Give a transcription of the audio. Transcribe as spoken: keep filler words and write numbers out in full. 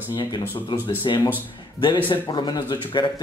Que nosotros deseemos. Debe ser por lo menos de ocho caracteres.